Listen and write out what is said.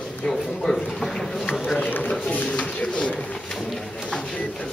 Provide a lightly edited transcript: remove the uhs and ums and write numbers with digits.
Дело такое, что.